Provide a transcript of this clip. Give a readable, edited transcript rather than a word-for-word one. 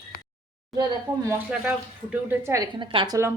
দেখো মশলাটা ফুটে উঠেছে, আর এখানে কাঁচা লঙ্কা।